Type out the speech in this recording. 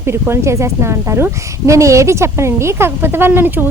పిరుకోలు చేసేస్తున్నావు అంటారు. నేను ఏది చెప్పనండి, కాకపోతే వాళ్ళు నన్ను.